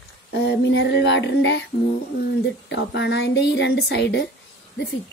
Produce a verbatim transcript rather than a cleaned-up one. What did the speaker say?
Mineral വാട്ടറിന്റെ ഇത് ടോപ്പാണ്. അതിന്റെ ഈ രണ്ട് സൈഡ് ഇത് ഫിറ്റ്.